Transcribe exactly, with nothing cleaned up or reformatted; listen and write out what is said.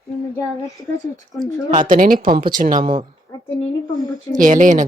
మేము జాగ్రత్తగా చూచుకొనుచు అతనిని పంపుచున్నాము. అతనిని పంపుచున్నాము. ఏలయనగా.